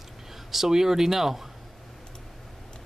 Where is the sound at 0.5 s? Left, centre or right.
Centre.